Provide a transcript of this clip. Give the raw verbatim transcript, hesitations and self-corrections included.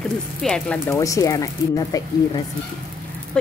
Crispy ആയിട്ടുള്ള ദോശയാണ് ഇന്നത്തെ ഈ റെസിപ്പി. അപ്പോൾ